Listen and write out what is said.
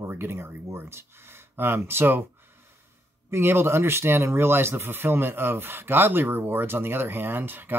Where we're getting our rewards. So being able to understand and realize the fulfillment of godly rewards, on the other hand,